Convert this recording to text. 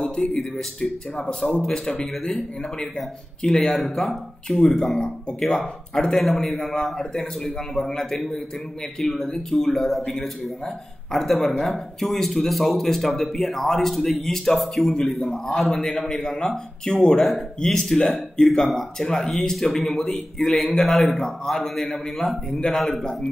South, இது west. சரிங்களா? அப்போ சவுத் வெஸ்ட் அப்படிங்கிறது என்ன பண்ணியிருக்கேன், கீழே யார் இருக்கா, கியூ இருக்காங்களாம். ஓகேவா? அடுத்து என்ன பண்ணியிருக்காங்களா, அடுத்து என்ன சொல்லியிருக்காங்க பாருங்களேன், தென்மேற்கில் உள்ளது கியூ உள்ளது அப்படிங்கிறத சொல்லியிருக்காங்க. அடுத்த பாருங்க, Q is to the south west of the P and R is to the east of கியூன்னு சொல்லியிருக்காங்க. ஆர் வந்து என்ன பண்ணியிருக்காங்கன்னா கியூவோட ஈஸ்டில் இருக்காங்க. சரிங்களா? ஈஸ்ட் அப்படிங்கும்போது இதில் எங்கனாலும் இருக்கலாம். ஆர் வந்து என்ன பண்ணிடலாம், எங்கனாலும் இருக்கலாம்.